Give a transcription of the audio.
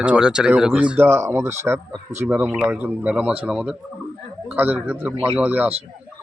অভিজিৎ দা আমাদের স্যার, আর খুশি ম্যাডাম বলে আরেকজন ম্যাডাম আছেন আমাদের, কাজের ক্ষেত্রে মাঝে মাঝে আসে।